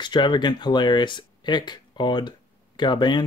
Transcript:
Extravagant, hilarious, eck, odd,